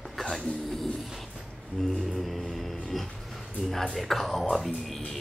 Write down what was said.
カニ。なぜかアワビ。